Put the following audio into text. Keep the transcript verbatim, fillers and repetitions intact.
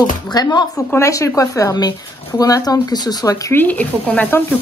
Vraiment, faut qu'on aille chez le coiffeur, mais faut qu'on attende que ce soit cuit et faut qu'on attende que